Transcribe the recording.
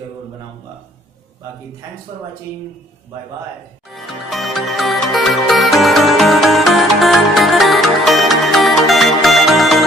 जरूर बनाऊंगा। बाकी thanks for watching, bye bye.